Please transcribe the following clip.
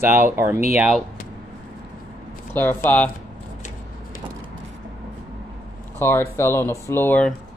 Out or me out. Clarify. Card fell on the floor.